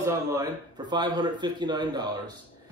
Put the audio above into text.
Online for $559.